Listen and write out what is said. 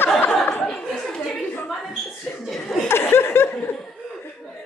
59 łamane przez 60.